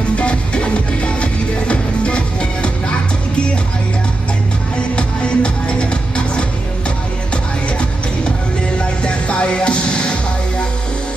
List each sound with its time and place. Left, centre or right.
0.1 s music: left
4.7 s music: left
8.7 s music: left